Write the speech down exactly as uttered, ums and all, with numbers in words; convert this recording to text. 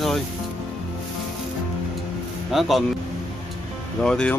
Thôi. Đó, còn rồi thì hôm.